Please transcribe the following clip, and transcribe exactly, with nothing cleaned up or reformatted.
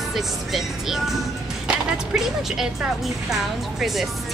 six fifty. And that's pretty much it that we found for this.